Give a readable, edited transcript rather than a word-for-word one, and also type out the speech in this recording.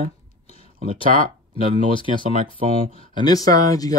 On the top, another noise canceling microphone. On this side, you